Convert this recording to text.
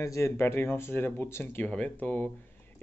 যে ব্যাটারি নষ্ট সেটা বুঝছেন কীভাবে? তো।